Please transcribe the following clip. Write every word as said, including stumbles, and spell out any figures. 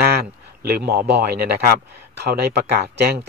น่านหรือหมอบอยเนี่ยนะครับเขาได้ประกาศแจ้ง